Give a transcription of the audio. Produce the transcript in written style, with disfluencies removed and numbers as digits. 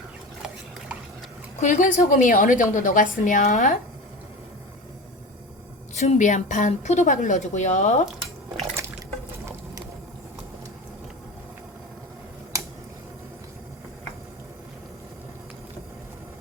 굵은 소금이 어느 정도 녹았으면 준비한 반 푸도박을 넣어주고요.